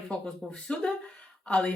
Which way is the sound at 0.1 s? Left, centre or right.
Centre.